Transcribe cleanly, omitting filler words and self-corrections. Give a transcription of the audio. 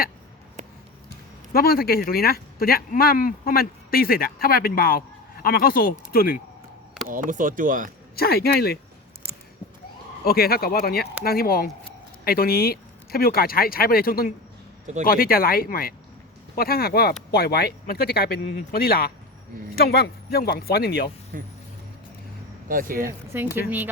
แล้วมันสังเกตเห็นตรงนี้นะ ตัวเนี้ยเมื่อมันตีเสร็จอะถ้ามันเป็นบาวเอามาเข้า soul จั่วหนึ่ง อ๋อมุโซจัว ใช่ง่ายเลย โอเคเท่ากับว่าตอนเนี้ยนั่งที่มอง ไอตัวนี้ถ้ามีโอกาสใช้ใช้ไปเลยช่วงต้นก่อนที่จะ ride ใหม่ เพราะถ้าหากว่าปล่อยไว้มันก็จะกลายเป็นวานิลา ต้องว่างเรื่องหวัง front อย่างเดียว ก็โอเคนะ ซึ่งคลิปนี้